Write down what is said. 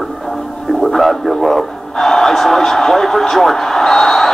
He would not give up. Isolation play for Jordan.